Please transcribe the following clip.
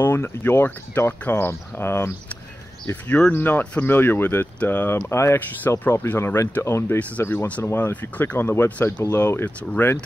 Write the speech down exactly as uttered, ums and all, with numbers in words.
Own York dot com. Um, if you're not familiar with it, um, I actually sell properties on a rent-to-own basis every once in a while. And if you click on the website below, it's rent.